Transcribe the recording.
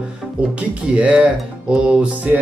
O que que é, ou se